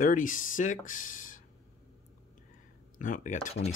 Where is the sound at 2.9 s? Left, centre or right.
Left.